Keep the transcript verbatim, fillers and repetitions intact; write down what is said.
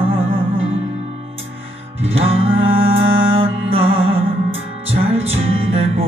만나 잘 지내고.